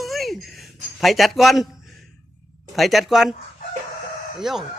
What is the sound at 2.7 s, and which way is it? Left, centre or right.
Speech, centre.